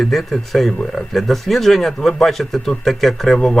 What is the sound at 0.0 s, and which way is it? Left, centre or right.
Speech, centre.